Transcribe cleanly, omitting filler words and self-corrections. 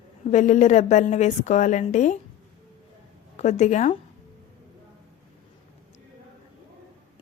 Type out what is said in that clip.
వెల్లుల్లి రెబ్బల్ని వేసుకోవాలండి కొద్దిగా.